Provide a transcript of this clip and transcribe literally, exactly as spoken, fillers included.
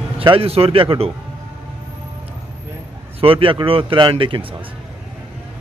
शाह जी सौ रुपया कटो, सौ रुपया कटो, त्रै अंडे किनसां।